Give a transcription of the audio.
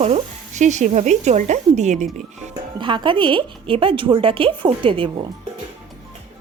করো সে সেভাবেই জলটা দিয়ে দেবে। ঢাকা দিয়ে এবার ঝোলটাকে ফুটতে দেব।